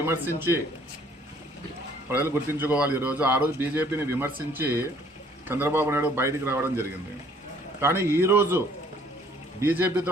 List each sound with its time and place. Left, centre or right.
0.3 s a man's voice: centre
2.0 s a man's voice: centre